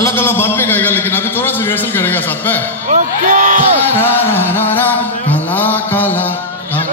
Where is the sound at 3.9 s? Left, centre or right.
Centre.